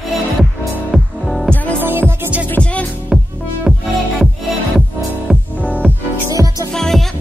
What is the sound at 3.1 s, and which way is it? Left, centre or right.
Music, centre.